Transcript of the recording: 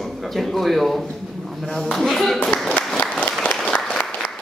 Děkuju. Mám ráda.